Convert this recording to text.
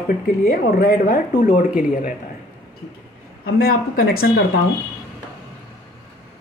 के लिए और red wire to load के लिए रहता है। ठीक है, अब मैं आपको कनेक्शन करता हूँ।